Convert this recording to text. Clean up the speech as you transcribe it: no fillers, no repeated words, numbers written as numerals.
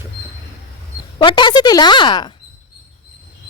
ಹೊಟ್ಟೆ ಹಸಿತಿಲ್ಲ?